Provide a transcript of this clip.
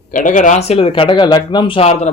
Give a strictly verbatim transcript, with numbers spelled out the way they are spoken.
கடக ராசி அல்லது கடக லக்னம் சார்ந்த.